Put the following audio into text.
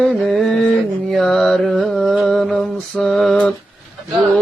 Yarınımsın.